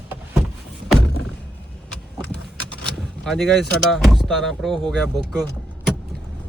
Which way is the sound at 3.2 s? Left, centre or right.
Centre.